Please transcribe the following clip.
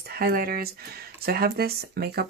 Highlighters. So I have this Makeup.